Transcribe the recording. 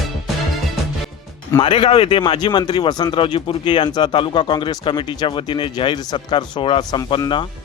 मारेगाव येथे माजी मंत्री वसंतरावजी पुरके यांचा तालुका काँग्रेस कमिटीच्या वतीने जाहीर सत्कार सोहळा संपन्न.